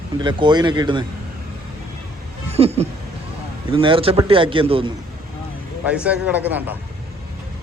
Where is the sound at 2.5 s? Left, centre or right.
Centre.